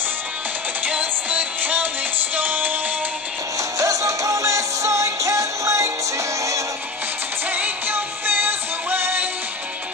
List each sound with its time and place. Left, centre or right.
0.8 s music: right
3.7 s music: right
7.5 s music: right